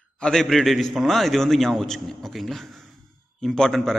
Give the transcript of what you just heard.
அதை எப்படி ரெடியூஸ் பண்ணலாம், இது வந்து ஞாபகம் வச்சுக்கோங்க. ஓகேங்களா? இம்பார்ட்டன்ட்.